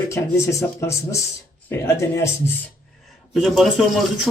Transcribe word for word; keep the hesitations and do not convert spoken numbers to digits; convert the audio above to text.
Kendiniz hesaplarsınız veya denersiniz. Hocam bana sormanızı çok.